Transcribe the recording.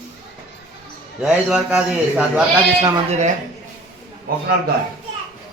જય દ્વારકાધીશ. આ દ્વારકાધીશના મંદિરે કોકનાથગઢ.